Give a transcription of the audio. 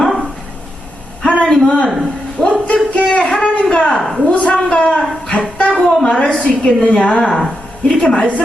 하나님은 어떻게 하나님과 우상과 같다고 말할 수 있겠느냐, 이렇게 말씀.